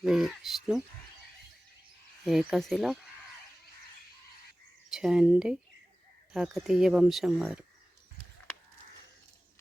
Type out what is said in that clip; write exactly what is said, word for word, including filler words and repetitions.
విష్ణు, ఏకశిల, చండి, కాకతీయ వంశం వారు.